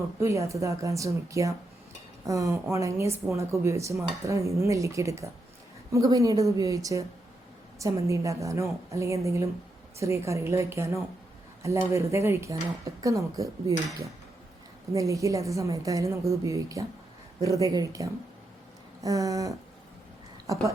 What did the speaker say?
ഒട്ടും ഇല്ലാത്തതാക്കാൻ ശ്രമിക്കുക. ഉണങ്ങിയ സ്പൂണൊക്കെ ഉപയോഗിച്ച് മാത്രം ഇതിൽ നിന്ന് നെല്ലിക്ക എടുക്കുക. നമുക്ക് പിന്നീട് ഇത് ഉപയോഗിച്ച് ചമ്മന്തി ഉണ്ടാക്കാനോ അല്ലെങ്കിൽ എന്തെങ്കിലും ചെറിയ കറികൾ വയ്ക്കാനോ അല്ല വെറുതെ കഴിക്കാനോ ഒക്കെ നമുക്ക് ഉപയോഗിക്കാം. അപ്പം നെല്ലിക്ക ഇല്ലാത്ത സമയത്തായാലും നമുക്കത് ഉപയോഗിക്കാം, വെറുതെ കഴിക്കാം. അപ്പോൾ.